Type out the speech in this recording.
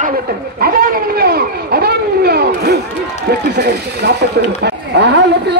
8 second 47.